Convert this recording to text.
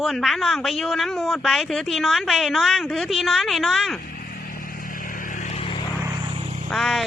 นพาน้องไปอยู่น้ำมูดไป ถือที่นอนไปให้น้อง ถือที่นอนให้น้อง ไป